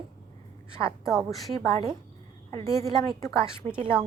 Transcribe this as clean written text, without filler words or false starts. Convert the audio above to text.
স্বাদ তো অবশ্যই বাড়ে। আর দিয়ে দিলাম একটু কাশ্মীরি লঙ্কা।